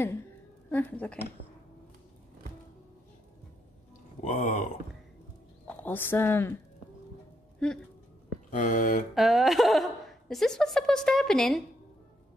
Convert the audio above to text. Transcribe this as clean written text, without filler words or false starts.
It's okay. Whoa. Awesome. Is this what's supposed to happen in?